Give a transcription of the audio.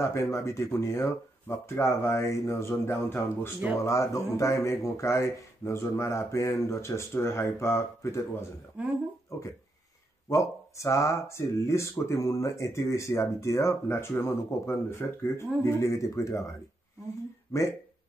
Mattapan m abite kounye an, m ap travay nan zòn downtown Boston la, donk m ta renmen gon kay nan zòn Mattapan, Dorchester, Hyde Park, petèt Roslindale. Ok. Well, sa se lis kote moun nan enterese abite an, natirèlman nou konprann le fèt ke li vle rete pre travay li. Men,